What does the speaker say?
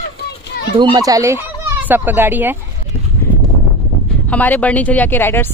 धूम मचा ले सबका गाड़ी है। हमारे बढ़नी झरिया के राइडर्स।